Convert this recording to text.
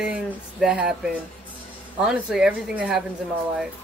Things that happen. Honestly, everything that happens in my life.